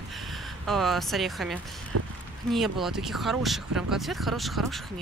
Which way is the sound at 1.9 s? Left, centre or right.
Right.